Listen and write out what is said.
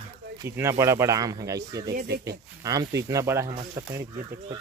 इतना बड़ा बड़ा आम है गाइस, ये देख सकते हैं। आम तो इतना बड़ा है, मस्त पेड़ भी ये देख सकते।